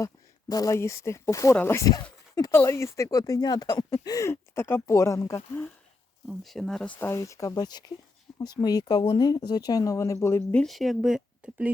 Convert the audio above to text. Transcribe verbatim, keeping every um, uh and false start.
Дала їсти, попоралася, дала їсти котенятам. Така поранка. Вон ще наростають кабачки. Ось мої кавуни. Звичайно, вони були б більші, якби теплі.